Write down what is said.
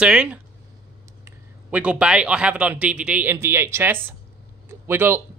Soon. Wiggle Bay, I have it on DVD and VHS. Wiggle.